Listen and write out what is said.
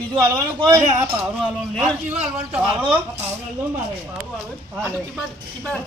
બીજું હાલવાનું કોઈ? અરે આ પાવરો હાલવાનો લે. આ કેવું હાલવાનું તમારે? પાવડો? આ પાવરો હાલવાનો મારે. પાવડો હાલવો? હા, લે. આ તો કિંમત.